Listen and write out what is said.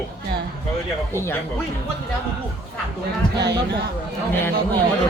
จ้ะ เขาเรียกว่า อีหยัง ใจเนาะ แม่นบ่